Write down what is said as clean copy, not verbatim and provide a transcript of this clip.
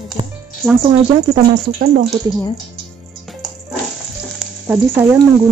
Langsung aja kita masukkan bawang putihnya. Tadi saya menggunakan